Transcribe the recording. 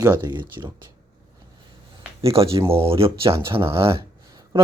가 되겠지, 이렇게. 여기까지 뭐 어렵지 않잖아.